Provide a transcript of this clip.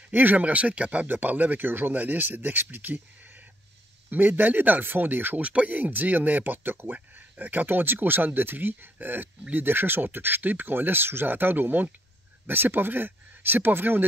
Et j'aimerais ça être capable de parler avec un journaliste et d'expliquer. Mais d'aller dans le fond des choses, pas rien que dire n'importe quoi. Quand on dit qu'au centre de tri, les déchets sont tous jetés puis qu'on laisse sous-entendre au monde, ben c'est pas vrai. C'est pas vrai. On a